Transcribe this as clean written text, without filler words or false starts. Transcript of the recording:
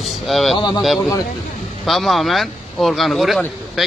Evet. Tamamen organiktir. Tamamen organik. Organiktir.